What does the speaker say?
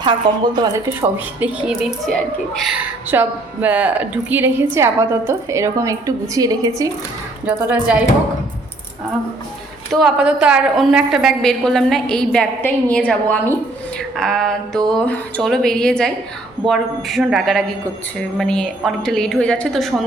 কম্বল তোমাদেরকে সবই দেখিয়ে দিচ্ছি আর কি। সব ঢুকিয়ে রেখেছি আপাতত, এরকম একটু গুছিয়ে রেখেছি যতটা যাই হোক। তো আপাতত আর অন্য একটা ব্যাগ বের করলাম না, এই ব্যাগটাই নিয়ে যাব আমি। তো চলো বেরিয়ে যাই। বর ভীষণ রাগারাগি করছে, মানে অনেকটা লেট হয়ে যাচ্ছে তো।